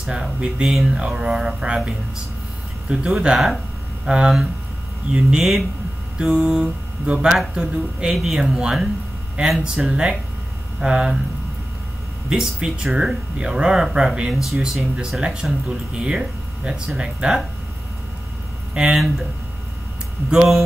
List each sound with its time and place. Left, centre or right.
0.0 s speech: centre
2.9 s speech: centre
12.3 s speech: centre
18.7 s speech: centre
20.2 s speech: centre